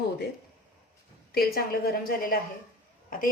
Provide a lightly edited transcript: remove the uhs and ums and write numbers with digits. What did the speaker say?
होऊ देत. तेल चांगलं गरम झालेलं आहे. आता.